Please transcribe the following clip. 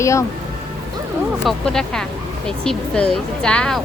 ยม โอ้ขอบคุณนะคะไปชิมเสยเจ้า